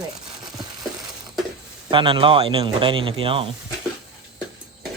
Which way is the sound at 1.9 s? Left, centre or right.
Centre.